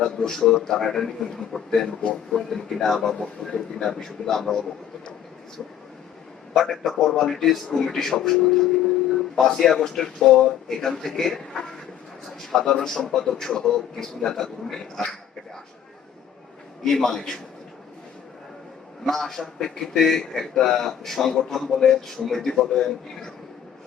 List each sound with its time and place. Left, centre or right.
0.3 s a man's voice: centre
6.5 s a man's voice: centre
16.8 s a man's voice: centre
19.0 s a man's voice: centre